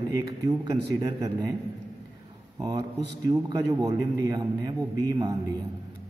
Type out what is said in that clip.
एक cube consider कर लें और उस क्यूब का जो वॉल्यूम लिया हमने वो B मान लिया।